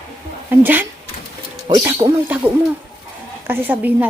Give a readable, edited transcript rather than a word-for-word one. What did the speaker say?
Andyan? O, itago mo, itago mo. Kasi sabihin na.